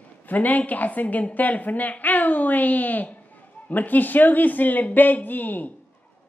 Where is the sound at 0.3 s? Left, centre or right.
Left.